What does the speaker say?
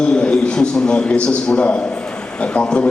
Issues ఉన్న cases కూడా compromise.